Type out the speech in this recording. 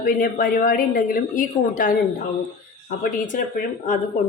പിന്നെ പരിപാടി ഉണ്ടെങ്കിലും ഈ കൂട്ടാനുണ്ടാവും. അപ്പോൾ ടീച്ചർ എപ്പോഴും അത്.